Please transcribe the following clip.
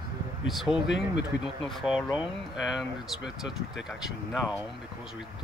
It's holding, but we don't know for how long, and it's better to take action now because we